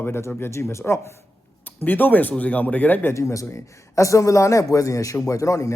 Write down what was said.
ပဲကျွန်တော်ပြန်ကြည့်မယ်ဆိုတော့ဒီတော့ပင်ဆိုစီကမို့တကယ်တမ်းပြန်ကြည့်မယ်ဆိုရင် Aston Villa နဲ့ပွဲစဉ်ရဲ့ရှုံးပွဲကျွန်တော်အနေနဲ့။